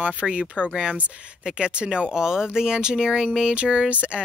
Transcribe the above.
Offer you programs that get to know all of the engineering majors.